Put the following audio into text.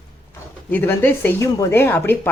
இது வந்து செய்யும் போதே அப்படியே.